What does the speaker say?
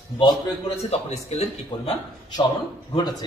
বল প্রয়োগ করেছে তখন স্কেলের কি পরিমাণ সরণ ঘটেছে।